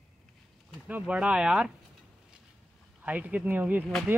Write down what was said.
कितना बड़ा यार, हाइट कितनी होगी इसकी पता?